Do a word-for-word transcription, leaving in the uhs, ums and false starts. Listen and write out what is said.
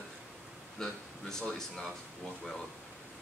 The result is not work well.